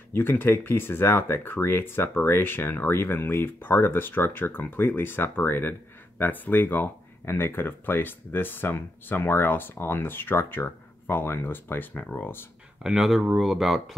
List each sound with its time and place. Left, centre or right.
0.1 s speech: left
12.8 s speech: centre